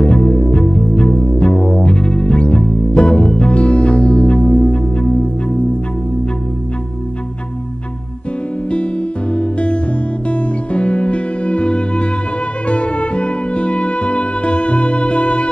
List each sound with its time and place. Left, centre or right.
0.0 s music: left
8.6 s music: left